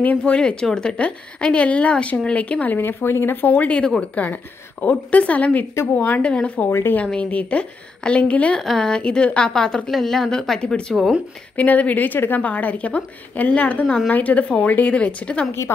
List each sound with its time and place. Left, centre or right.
0.2 s a woman's voice: centre
8.5 s a woman's voice: centre
11.5 s a woman's voice: left